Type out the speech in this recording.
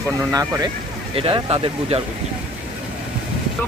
না করে, এটা তাদের বোঝার উচিত।